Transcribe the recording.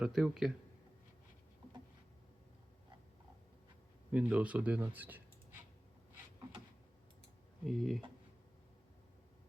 Оперативки. Windows 11. І.